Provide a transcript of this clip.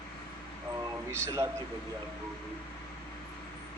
ಮೀಸಲಾತಿ ಬಗ್ಗೆ ಆಗ್ಬೋದು.